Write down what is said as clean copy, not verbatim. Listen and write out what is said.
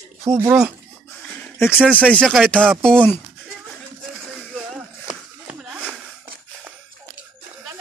Sobra. Exercise siya kahit hapon.